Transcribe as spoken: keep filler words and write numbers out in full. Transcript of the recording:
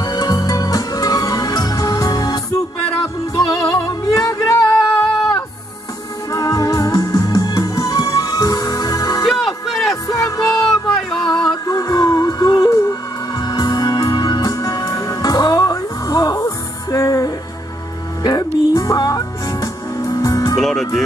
Superabundou minha graça. Te ofereço o amor maior do mundo, pois você é minha imagem. Glória a Deus.